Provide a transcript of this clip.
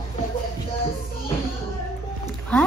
What?